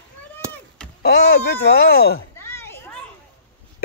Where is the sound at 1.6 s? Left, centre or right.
Left.